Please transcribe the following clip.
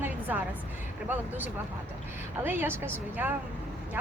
Навіть зараз рибалок дуже багато. Але я ж кажу, я